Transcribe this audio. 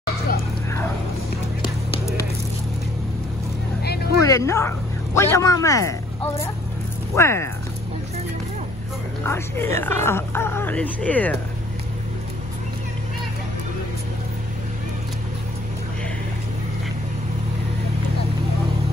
Who is that? No. Where your mama at? Over there. Where? I see her. I didn't see her.